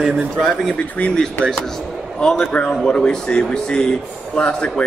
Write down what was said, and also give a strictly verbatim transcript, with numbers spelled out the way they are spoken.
And then driving in between these places, on the ground, what do we see? We see plastic waste.